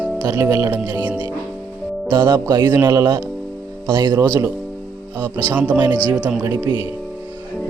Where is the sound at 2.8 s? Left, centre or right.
Right.